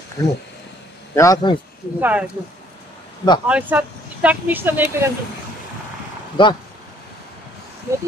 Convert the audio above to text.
Ne. Ja sam... Zajedno. Da. Ali sad i tak ništa ne bi razumio. Da.